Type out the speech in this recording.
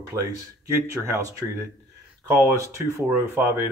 Place. Get your house treated. Call us 240-580.